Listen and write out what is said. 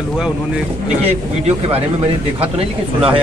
हुआ उन्होंने। देखिए, वीडियो के बारे में मैंने देखा तो नहीं, लेकिन सुना है।